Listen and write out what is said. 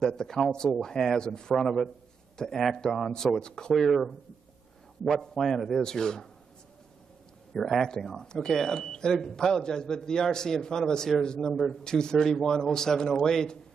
That the council has in front of it to act on, so it's clear what plan it is you're acting on. Okay, I apologize, but the RC in front of us here is number 2310708.